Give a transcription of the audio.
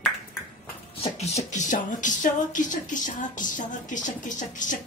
シャキシャキシャキシャキシャキシャキシャキシャキシャキシャ。